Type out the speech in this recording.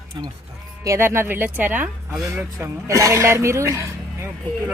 నమస్కారం. కేదార్నాథ్ వెళ్ళొచ్చారా? వెళ్ళొచ్చాము. ఎలా వెళ్ళారు మీరు? మేము పుట్టిలో.